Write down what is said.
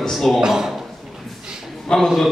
Слово "мама". Мама тут.